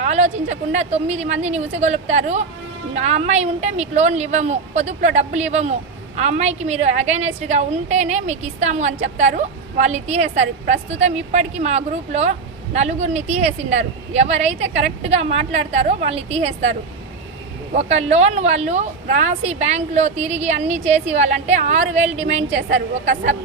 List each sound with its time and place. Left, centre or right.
0.0 s a sound: right
0.5 s a woman's voice: right
17.7 s a woman's voice: right